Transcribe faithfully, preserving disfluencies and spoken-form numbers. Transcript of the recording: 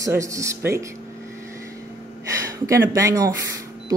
so to speak. We're going to bang off.